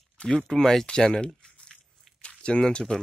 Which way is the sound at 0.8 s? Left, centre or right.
Left.